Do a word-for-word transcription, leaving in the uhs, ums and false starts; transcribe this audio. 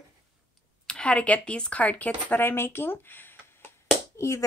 How to get these card kits that I'm making. Either